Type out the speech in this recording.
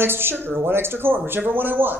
Extra sugar or one extra corn, whichever one I want.